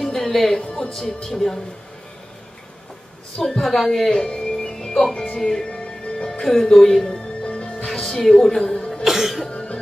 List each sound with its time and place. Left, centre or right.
0.0 s music: centre
0.9 s speech: centre
3.4 s speech: centre
4.1 s music: centre
5.4 s speech: centre
5.7 s music: left
6.4 s speech: centre
7.4 s music: left
7.9 s a woman's voice: centre
9.0 s cough: centre
9.5 s cough: left